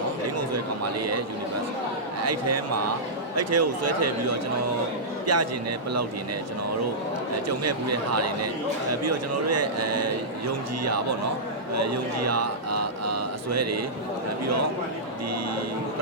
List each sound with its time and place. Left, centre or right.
2.2 s a man's voice: right
7.4 s a man's voice: right
11.7 s a sound: right